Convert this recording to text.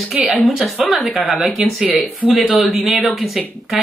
Es que hay muchas formas de cagarlo. Hay quien se fule todo el dinero, quien se cae.